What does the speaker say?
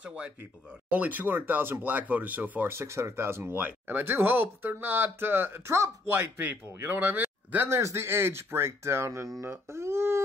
So white people vote. Only 200,000 black voters so far, 600,000 white. And I do hope they're not Trump white people, you know what I mean? Then there's the age breakdown, and